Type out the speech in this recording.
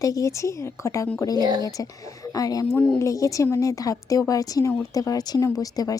গিয়েছি, খটাং করে লেগে গেছে। আর এমন লেগেছে মানে ধাপতেও পারছি না, উঠতে পারছি না, বসতে পারছি।